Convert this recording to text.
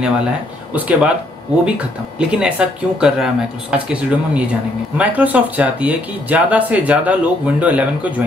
वाला है, उसके बाद वो भी खत्म। लेकिन ऐसा क्यों कर रहा है माइक्रोसॉफ्ट, आज के इस वीडियो में हम ये जानेंगे। माइक्रोसॉफ्ट चाहती है कि ज्यादा से ज्यादा लोग विंडो 11 को ज्वाइन।